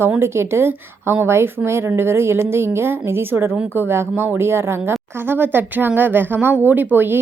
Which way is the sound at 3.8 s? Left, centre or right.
Right.